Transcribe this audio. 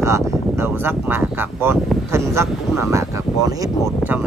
Đầu rắc mạ carbon, thân rắc cũng là mạ carbon hết 100%.